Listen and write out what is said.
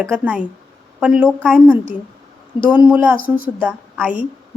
हरकत नाही. पण लोक काय म्हणतील? दोन मुलं असूनसुद्धा आई.